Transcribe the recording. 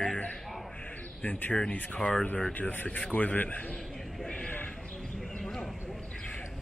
The interior in these cars are just exquisite.